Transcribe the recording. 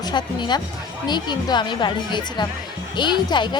প্রসাদ নিলাম, নিয়ে কিন্তু আমি বাড়ি গিয়েছিলাম। এই জায়গা।